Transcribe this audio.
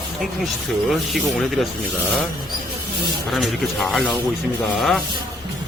통풍 시트 시공을 해드렸습니다. 바람이 이렇게 잘 나오고 있습니다.